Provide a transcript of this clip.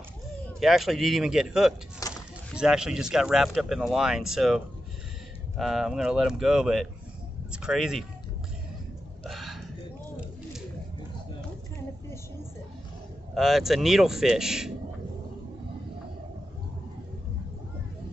He actually didn't even get hooked. He's actually just got wrapped up in the line. So I'm gonna let him go, but it's crazy. What kind of fish is it? It's a needlefish.